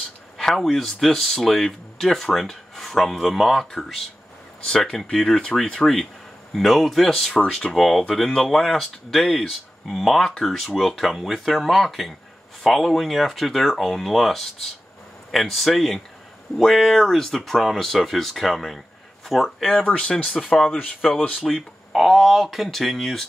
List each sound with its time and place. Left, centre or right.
0.4 s speech: centre
6.5 s speech: centre
19.9 s speech: left
21.4 s speech: centre